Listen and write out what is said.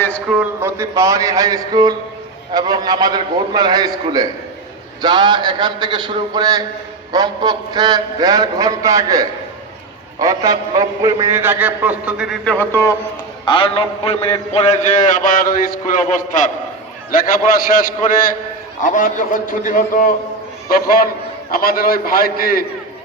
School, Latif Bawani high school এবং আমাদের গোদনার high স্কুলে, যা এখান থেকে শুরু করে কমপক্ষে 1.5 ঘন্টা আগে, অর্থাৎ 90 মিনিট আগে প্রস্তুতি নিতে হতো, আর 90 মিনিট পরে যে আবার ওই স্কুলে অবস্থান। লেখাপড়া শেষ করে আবার যখন ছুটি হতো তখন আমাদের ওই ভাইটি।